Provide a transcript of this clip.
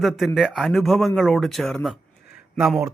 ജീവിതത്തിന്റെ അനുഭവങ്ങളോട് ചേർന്ന് നാം.